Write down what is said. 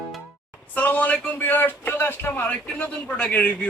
আসসালামু আলাইকুম ভিউয়ার্স, চলে আসলাম আরেকটি নতুন প্রোডাক্টের রিভিউ।